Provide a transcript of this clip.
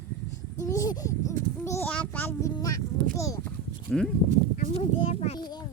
তুমি পারবি না। হুম। আমি।